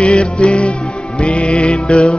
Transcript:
மீண்டும்.